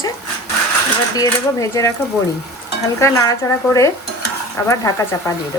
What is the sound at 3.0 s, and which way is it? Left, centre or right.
Speech, centre.